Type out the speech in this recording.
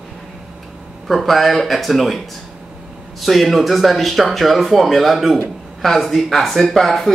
Propyl ethanoate. So you notice that the structural formula though has the acid part first.